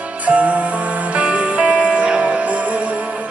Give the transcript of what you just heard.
그리움.